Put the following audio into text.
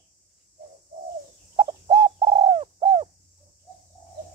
(no speech)